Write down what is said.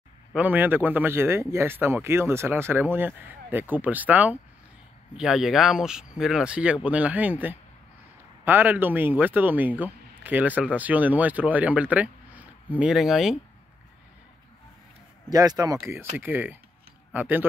Bueno, mi gente, cuéntame HD, ya estamos aquí donde será la ceremonia de Cooperstown. Ya llegamos, miren la silla que ponen la gente. Para el domingo, este domingo, que es la exaltación de nuestro Adrián Beltré. Miren ahí. Ya estamos aquí, así que atento.